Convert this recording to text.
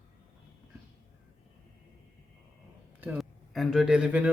Android 11-এর।